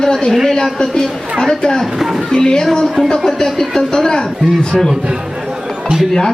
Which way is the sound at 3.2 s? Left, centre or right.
Centre.